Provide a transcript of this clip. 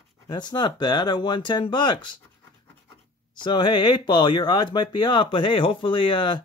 That's not bad. I won 10 bucks. So, hey, 8-Ball, your odds might be off, but hey, hopefully.